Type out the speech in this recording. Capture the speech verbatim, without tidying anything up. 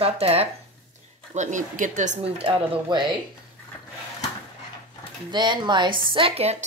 About that. Let me get this moved out of the way. Then my second